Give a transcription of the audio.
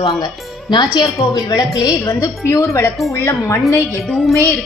நாச்சியார் கோவில் விளக்குலேயே இது வந்து பியூர் விளக்கு, உள்ள மண் எதுவுமே.